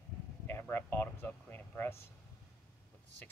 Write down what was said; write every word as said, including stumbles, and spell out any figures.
AMRAP bottoms up clean and press with six.